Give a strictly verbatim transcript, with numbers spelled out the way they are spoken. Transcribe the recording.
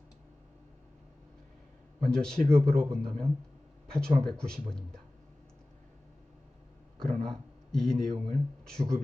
먼저 시급으로 본다면 팔천오백구십 원입니다. 그러나 이 내용을 주급